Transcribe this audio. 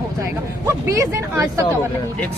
हो जाएगा। वो 20 दिन आज तक कवर नहीं।